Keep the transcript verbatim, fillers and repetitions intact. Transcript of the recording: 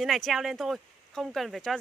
Như này treo lên thôi, không cần phải cho.